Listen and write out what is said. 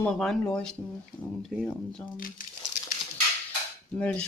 Mal reinleuchten irgendwie und dann melde ich.